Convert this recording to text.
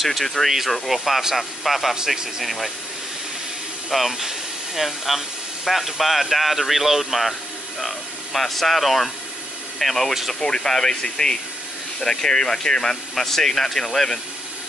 223s or 5.56s anyway. And I'm about to buy a die to reload my sidearm ammo, which is a 45 ACP that I carry. I carry my SIG 1911.